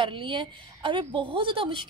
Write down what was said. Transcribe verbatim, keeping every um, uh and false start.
कर ली है और मैं बहुत ज़्यादा मुश्किल।